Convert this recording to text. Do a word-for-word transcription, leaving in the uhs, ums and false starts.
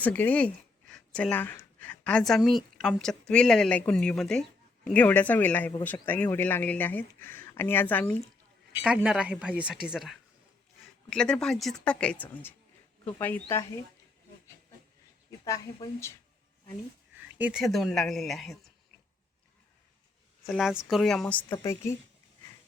सगळे. चला, आज आम्ही आमच्यात वेल आलेला आहे कुंडीमध्ये, घेवड्याचा वेल आहे, बघू शकता घेवडे लागलेले आहेत. आणि आज आम्ही काढणार आहे भाजीसाठी, जरा कुठल्या तरी भाजीत टाकायचं म्हणजे खूप. इथं आहे, इथं आहे बंच आणि इथे दोन लागलेले आहेत. चला, आज करूया मस्तपैकी.